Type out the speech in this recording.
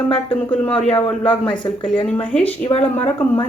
Back to Mukul Maurya world blog. Myself Kalyani Mahesh. ఇవాళ మరొక